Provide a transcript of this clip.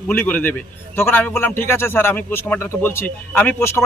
গুলি করে দেবে। তখন আমি বললাম ঠিক আছে স্যার, আমি পোস্ট কমান্ডারকে বলছি। আমি পোস্ট।